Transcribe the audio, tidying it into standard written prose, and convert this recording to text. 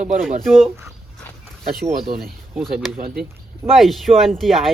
બરોબર. તો કશું વાંધો નહીં. હું છે બીજું, શાંતિ? બસ શાંતિ.